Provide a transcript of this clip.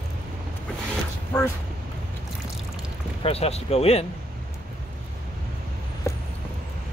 Which means first, the press has to go in.